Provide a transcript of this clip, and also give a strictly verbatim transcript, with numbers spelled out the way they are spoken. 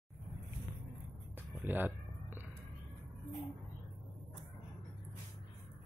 Lihat.